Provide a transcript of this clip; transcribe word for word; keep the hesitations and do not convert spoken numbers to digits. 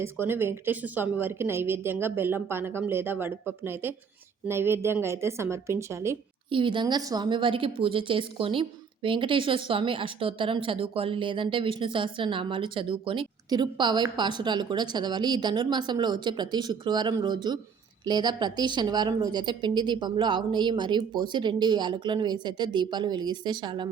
చేసుకొని వెంకటేశ్వర స్వామి వారికి నైవేద్యంగా బెల్లం పానకం లేదా వడపప్పునైతే నైవేద్యంగా అయితే సమర్పించాలి. ఈ విధంగా స్వామివారికి పూజ చేసుకొని వెంకటేశ్వర స్వామి అష్టోత్తరం చదువుకోవాలి, లేదంటే విష్ణు సహస్రనామాలు చదువుకొని తిరుప్పావై పాశురాలు కూడా చదవాలి. ఈ ధనుర్మాసంలో వచ్చే ప్రతి శుక్రవారం రోజు లేదా ప్రతి శనివారం రోజు అయితే పిండి దీపంలో ఆవు నెయ్యి మరియు పోసి రెండు యాలకులను వేసి అయితే దీపాలు వెలిగిస్తే చాలా.